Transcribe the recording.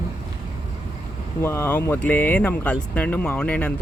Wow, ಮೊದಲೇ ನಮ್ಗೆ ಹಲ್ಸಿನಣ್ಣು ಮಾವಿನ ಹಣ್ಣು.